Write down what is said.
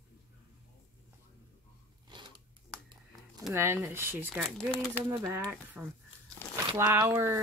And then she's got goodies on the back from flowers.